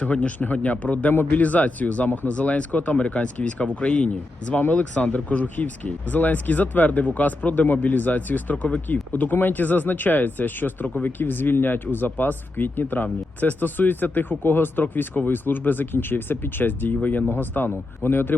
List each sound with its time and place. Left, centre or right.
0.0 s speech: left